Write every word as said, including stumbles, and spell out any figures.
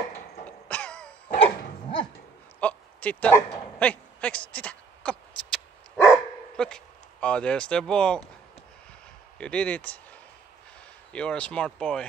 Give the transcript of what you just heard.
Oh, titta! Hej, Rex, titta! Kom! Look! Oh, there's the ball. You did it. You are a smart boy.